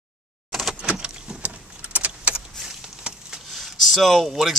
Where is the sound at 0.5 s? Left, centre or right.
Centre.